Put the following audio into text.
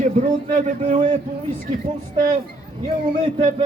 Brudne by były, półmiski puste, nieumyte.